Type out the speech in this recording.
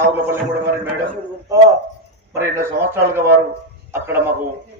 ఆవులపల్లి కూడా మరి మేడం మరి ఎన్నో సంవత్సరాలుగా వారు అక్కడ మాకు.